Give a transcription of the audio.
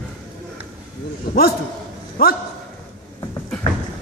Maju. Hot.